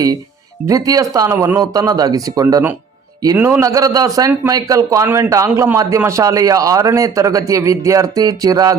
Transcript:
ದ್ವಿತೀಯ ಸ್ಥಾನವನ್ನು ತನ್ನದಾಗಿಸಿಕೊಂಡನು. ಇನ್ನು ನಗರದ scent Michael convent ಆಂಗ್ಲ ಮಾಧ್ಯಮ ಶಾಲೆಯ 6ನೇ ತರಗತಿಯ ವಿದ್ಯಾರ್ಥಿ ಚಿರಾಗ್.